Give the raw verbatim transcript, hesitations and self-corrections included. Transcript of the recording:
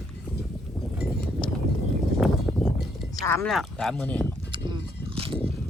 สามแล้ว สามมื้อนี่ อืม